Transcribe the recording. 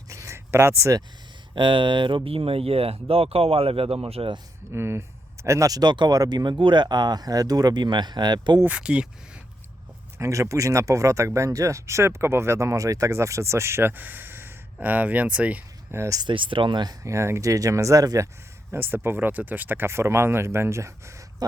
Pracy robimy je dookoła, ale wiadomo, że znaczy dookoła robimy górę, a dół robimy połówki. Także później na powrotach będzie szybko, bo wiadomo, że i tak zawsze coś się więcej z tej strony, gdzie jedziemy, zerwie. Więc te powroty to już taka formalność będzie. No.